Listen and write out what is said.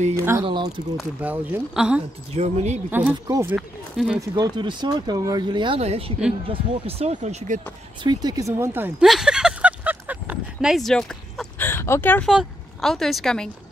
You're not allowed to go to Belgium and to Germany because of COVID. But if you go to the circle where Juliana is, you can just walk a circle and you get 3 tickets in one time. Nice joke. Oh, careful. Auto is coming.